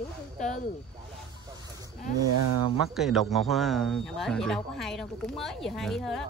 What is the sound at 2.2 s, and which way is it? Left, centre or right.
Speech, right.